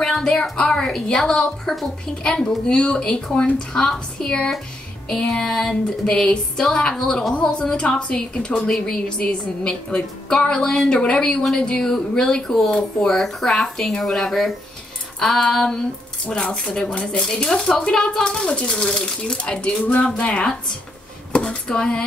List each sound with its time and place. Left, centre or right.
0.0 s speech: centre
5.1 s speech: centre; by 8.5 s left
8.5 s speech: centre
15.1 s female singing: centre
15.5 s speech: centre